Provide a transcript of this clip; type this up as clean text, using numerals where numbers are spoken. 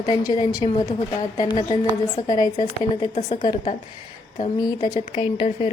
त्यांचे त्यांचे मत होतात, त्यांना त्यांना जसं करायचं असते ना ते तसं करतात. तर मी त्याच्यात काही इंटरफेअर.